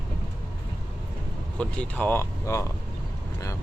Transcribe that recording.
คนที่ท้อก็ นะครับ